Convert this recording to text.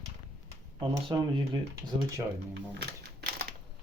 А на самом деле звичайний, мабуть.